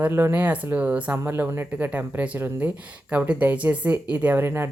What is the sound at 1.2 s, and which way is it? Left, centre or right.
Speech, right.